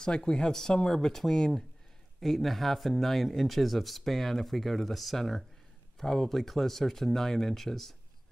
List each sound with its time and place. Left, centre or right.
0.0 s speech: centre